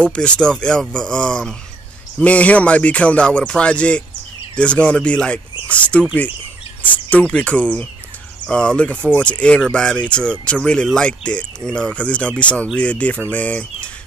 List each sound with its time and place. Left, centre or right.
0.0 s speech: centre